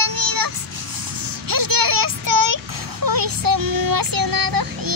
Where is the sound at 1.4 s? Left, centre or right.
Right.